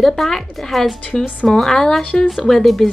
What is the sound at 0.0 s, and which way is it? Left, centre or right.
Speech, centre.